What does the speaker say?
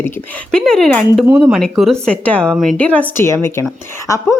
പിന്നെ ഒരു 2-3 മണിക്കൂർ സെറ്റ് ആവാൻ വേണ്ടി റെസ്റ്റ് ചെയ്യാൻ വെക്കണം. അപ്പോൾ